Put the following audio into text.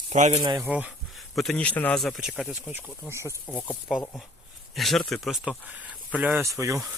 Правильна його ботанічна назва, почекайте секундочку, тому що щось в око попало. О, я жартую, просто поправляю свою.